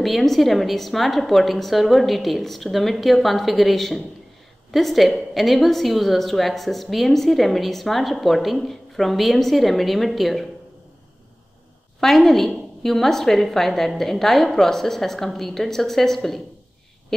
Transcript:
BMC Remedy Smart Reporting server details to the Midtier configuration. This step enables users to access BMC Remedy Smart Reporting from BMC Remedy Midtier. Finally, you must verify that the entire process has completed successfully.